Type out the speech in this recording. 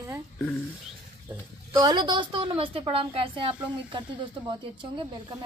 तो हेलो दोस्तों, नमस्ते, प्रणाम। कैसे हैं आप लोग? उम्मीद करती हूँ दोस्तों बहुत ही अच्छे होंगे। Welcome है।